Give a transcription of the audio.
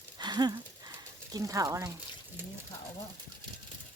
กินข้าวอะไร หิวข้าวบ่